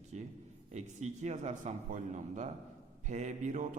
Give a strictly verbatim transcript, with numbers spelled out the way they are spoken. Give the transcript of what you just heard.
iki. Eksi iki yazarsam polinomda P biri.